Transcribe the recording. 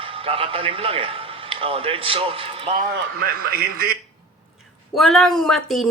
Kakatanim lang eh. Oh, so, hindi Walang matino.